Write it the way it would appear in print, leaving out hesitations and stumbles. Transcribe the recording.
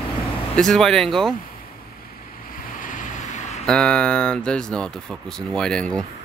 This is wide angle. And there's no autofocus in wide angle.